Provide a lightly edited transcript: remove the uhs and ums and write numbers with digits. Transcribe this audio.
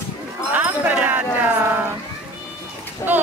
A brada.